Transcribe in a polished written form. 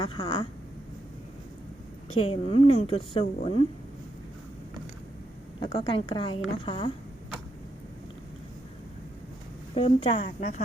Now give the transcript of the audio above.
นะคะ เข็ม 1.0 แล้วก็กรรไกรนะคะ เริ่มจากนะคะ